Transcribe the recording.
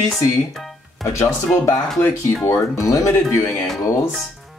Adjustable backlit keyboard, limited viewing angles,